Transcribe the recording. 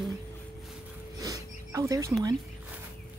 Oh, there's one.